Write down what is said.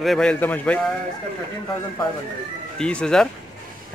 रहे भाई अल्तमश भाई? इसका 13,500। 30,000।